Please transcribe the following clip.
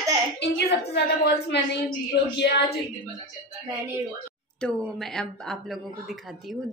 इनकी सबसे ज्यादा बॉल्स मैंने ही रोकी है आज। मैंने। तो मैं अब आप लोगों को दिखाती हूँ।